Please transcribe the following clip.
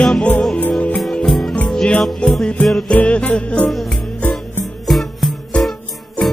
Amor, de amor me perder.